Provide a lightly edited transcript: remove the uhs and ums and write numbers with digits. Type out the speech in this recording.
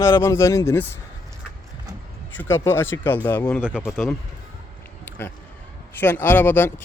Arabanızdan indiniz. Şu kapı açık kaldı abi, onu da kapatalım. Heh. Şu an arabadan